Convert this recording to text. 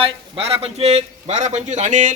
12 25, 12 25 Anil.